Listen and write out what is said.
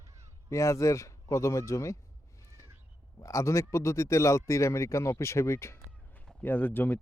পেঁয়াজের কদমের জমি। আধুনিক পদ্ধতিতে লাল তীর American office hybrid পেঁয়াজের জমি।